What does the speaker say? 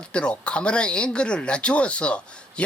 대로 카메라 앵글을 낮추어서.